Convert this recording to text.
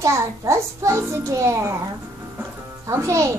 Got first place again. Okay.